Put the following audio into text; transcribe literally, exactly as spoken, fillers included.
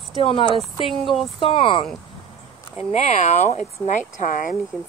Still not a single song. And now it's nighttime. You can